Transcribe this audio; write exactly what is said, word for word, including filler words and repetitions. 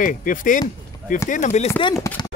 fifteen? fifteen, ang bilis din.